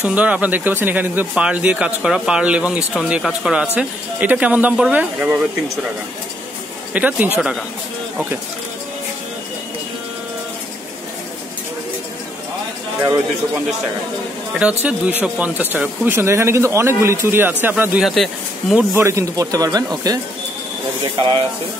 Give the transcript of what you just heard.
সুন্দর, আপনারা দেখতে পাচ্ছেন এখানে কিন্তু পার্ল দিয়ে কাজ করা, পার্ল এবং স্টোন দিয়ে কাজ করা আছে। এটা কেমন দাম পড়বে? এটা পড়বে 300 টাকা। এটা 300 টাকা। ওকে, এটা পড়বে 250 টাকা। এটা হচ্ছে 250 টাকা। খুবই সুন্দর। এখানে কিন্তু অনেকগুলি চুড়ি আছে, আপনারা দুই হাতে মুঠ ভরে কিন্তু পরতে পারবেন। ওকে, এটার ভিতরে কালার আছে।